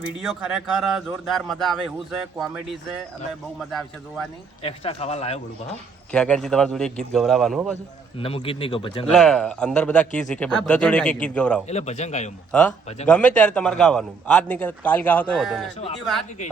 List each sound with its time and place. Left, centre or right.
0.2 s a man's voice: centre
4.6 s speech: left
6.1 s a man's voice: centre
8.2 s speech: left
9.1 s a man's voice: centre
11.7 s speech: left
12.5 s a man's voice: centre